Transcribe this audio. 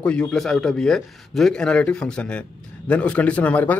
U plus iota we है जो एक एनालिटिक फंक्शन है, then उस कंडीशन में हमारे पास।